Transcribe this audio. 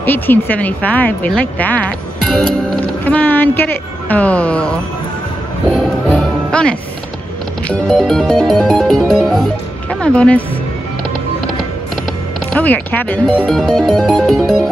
1875, we like that. Come on, get it. Oh. Bonus. Come on, bonus. Oh, we got cabins.